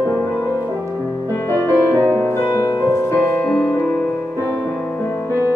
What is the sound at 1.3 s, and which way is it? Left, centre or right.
Music, left.